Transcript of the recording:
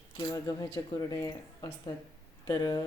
किंवा गव्हाच्या कुरडया असतात तर.